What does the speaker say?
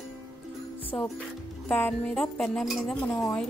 so pan మీద, పెన్నం మీద మనం ఆయిల్